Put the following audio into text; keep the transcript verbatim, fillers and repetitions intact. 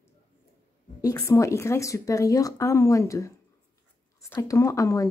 X moins y supérieur à moins deux, strictement à moins.